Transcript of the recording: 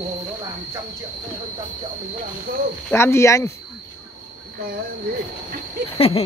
Nó làm trăm triệu, hơn trăm triệu mình có làm được không? Làm gì anh? Làm gì?